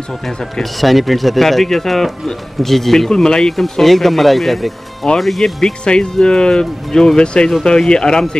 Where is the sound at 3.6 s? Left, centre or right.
Centre.